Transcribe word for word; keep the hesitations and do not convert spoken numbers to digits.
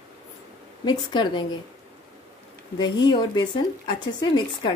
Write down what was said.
Mix कर देंगे। दही और बेसन अच्छे से मिक्स कर।